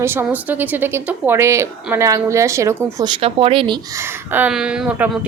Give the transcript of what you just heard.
এই সমস্ত কিছুতে কিন্তু পরে মানে আঙুলে আর সেরকম ফোসকা পড়েনি, মোটামুটি।